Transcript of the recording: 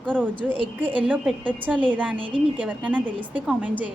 ఒకరోజు egg yellow పెట్టొచ్చా లేదా అనేది మీకు ఎవరికైనా తెలిస్తే కామెంట్ చేయండి.